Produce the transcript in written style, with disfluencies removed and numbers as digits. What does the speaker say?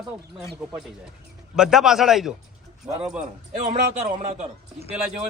તો એમ પટી જાય. બધા પાછળ આવી જાઓ. બરોબર. એ હમણાં ઉતારો, હમણાં ઉતારો. જીતેલા જેવો.